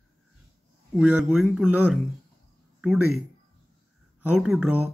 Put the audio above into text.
We are going to learn today how to draw